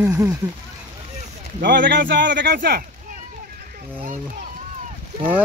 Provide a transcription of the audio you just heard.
Давай до конца, до конца.